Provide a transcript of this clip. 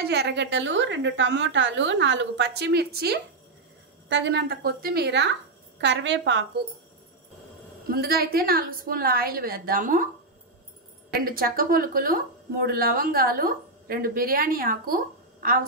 ఎర్రగడ్డలు, 2 టమోటాలు, 4 పచ్చిమిర్చి, తగినంత కొత్తిమీర, కరివేపాకు. ముందుగా అయితే 4 స్పూన్ల ఆయిల్ వేద్దాము. 2 చెక్క పలుకులు, 3 లవంగాలు, 2 బిర్యానీ ఆకు, హాఫ్